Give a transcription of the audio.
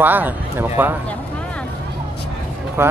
Khóa hả? Này móc khóa. Dạ, móc khóa anh. Móc khóa.